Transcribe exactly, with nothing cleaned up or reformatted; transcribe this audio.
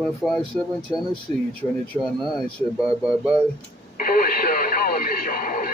Five seven Tennessee, Trinitron nine said bye bye bye. Voice uh, calling me.